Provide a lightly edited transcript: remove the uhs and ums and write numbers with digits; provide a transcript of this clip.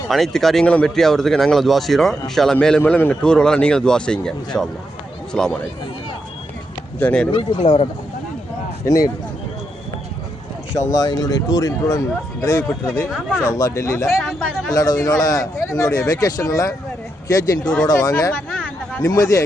அனைத்து காரியங்களும் வெற்றி ஆகிறதுக்கு நாங்களும் துவா செய்கிறோம் இன்ஷா அல்லாஹ். மேலும் மேலும் எங்கள் டூர் வளர நீங்களும் துவா செய்யுங்க இன்ஷா அல்லாஹ். அஸ்ஸலாமு அலைக்கும். யூடியூப்பில் வர என்ன இன்ஷா அல்லாஹ் எங்களுடைய டூர் இன்றுடன் நிறைவு பெற்றது இன்ஷா அல்லாஹ். டெல்லியில் எல்லாரோட உங்களுடைய வெக்கேஷனில் கேஜிஎன் டூரோட வாங்க, நிம்மதியாக.